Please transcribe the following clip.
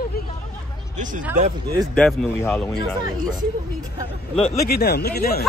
This is definitely, it's definitely Halloween out here, bro. Look at them, look at them.